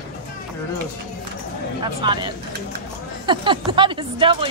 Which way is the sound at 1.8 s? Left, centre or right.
Centre.